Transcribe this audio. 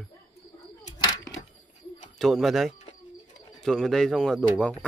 Trộn vào đây. Trộn vào đây xong rồi đổ vào.